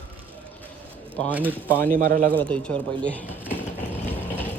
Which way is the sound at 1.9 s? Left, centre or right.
Right.